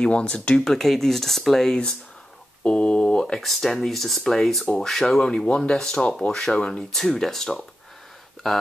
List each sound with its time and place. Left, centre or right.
0.0 s speech: centre
0.6 s speech: centre
2.6 s speech: left
3.3 s speech: centre
5.2 s speech: centre